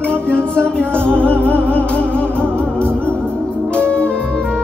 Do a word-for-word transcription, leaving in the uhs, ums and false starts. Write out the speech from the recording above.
La viața mea.